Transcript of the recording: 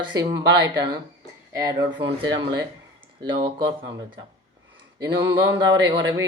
സിമ്പിളായിട്ടാണ് Android ഫോൺസിൽ നമ്മൾ lock തുറക്കാൻ പറ്റുക. ഇതിനു മുമ്പ് എന്താ പറയുക, കുറേ.